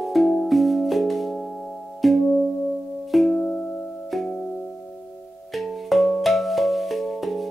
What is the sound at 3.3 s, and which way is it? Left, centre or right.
Music, left.